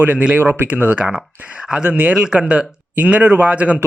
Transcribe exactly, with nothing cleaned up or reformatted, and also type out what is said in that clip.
നിലയുറപ്പിക്കുന്നത് കാണാം. അത് നേരിൽ കണ്ട് ഇങ്ങനൊരു വാചകം.